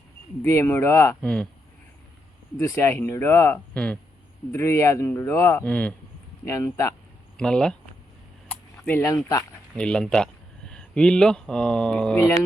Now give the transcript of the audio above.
భీముడు, దుశ్శాసనుడు, దుర్యోధనుడు, ఎంత మళ్ళా వీళ్ళంతా. వీళ్ళంతా వీళ్ళు. వీళ్ళంతా.